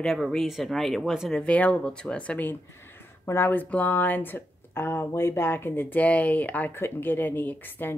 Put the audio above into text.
Whatever reason, right? It wasn't available to us. I mean, when I was blonde, way back in the day, I couldn't get any extensions.